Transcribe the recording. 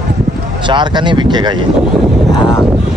4 का नहीं बिकेगा ये। हाँ।